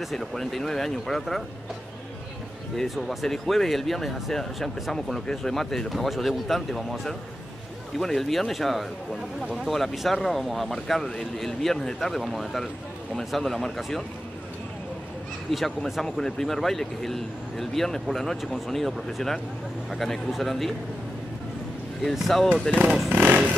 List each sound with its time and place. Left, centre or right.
0.0 s speech: centre
2.8 s speech: centre
8.0 s speech: centre
15.5 s speech: centre
22.1 s speech: centre
23.0 s vehicle: right